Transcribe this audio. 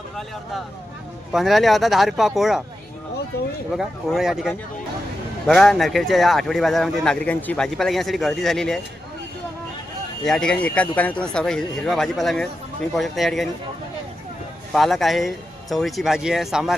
15ले अर्धा, 10 रुपया कोहळा. हे बघा कोहळा या ठिकाणी. बघा, नरखेडच्या या आठवडी बाजारामध्ये नागरिकांची भाजीपाला घेण्यासाठी गर्दी झालेली आहे. या ठिकाणी एका दुकानातून सर्व हिरवा भाजीपाला मिळेल. तुम्ही पाहू शकता, या ठिकाणी पालक आहे, चवळीची भाजी आहे, सांबार.